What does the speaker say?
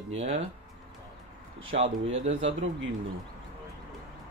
Nie? Siadły jeden za drugim, no.